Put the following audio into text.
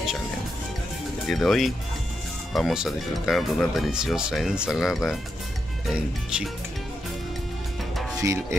Channel. El día de hoy vamos a disfrutar de una deliciosa ensalada en Chick-fil-A.